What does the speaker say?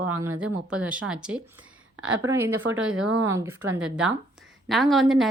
வாங்கினது 30 வருஷம் ஆச்சு. அப்புறம் இந்த ஃபோட்டோ இதுவும் கிஃப்ட் வந்தது தான். நாங்கள் வந்து.